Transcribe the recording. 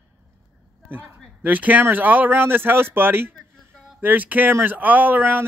There's cameras all around this house, buddy. There's cameras all around.